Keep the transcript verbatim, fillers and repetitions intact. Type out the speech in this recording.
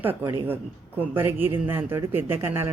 పకోడీ కొబ్బరి గీరిన దాంతో పెద్ద కన్నాలు.